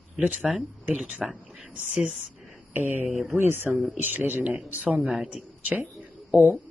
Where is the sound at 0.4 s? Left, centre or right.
Centre.